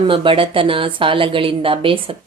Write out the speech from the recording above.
ತಮ್ಮ ಬಡತನ, ಸಾಲಗಳಿಂದ ಬೇಸತ್ತ.